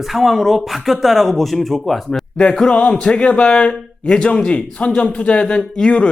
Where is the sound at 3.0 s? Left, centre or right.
Left.